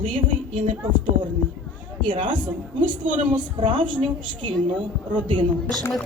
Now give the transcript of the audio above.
І неповторний. І разом ми створимо справжню шкільну родину. Ми.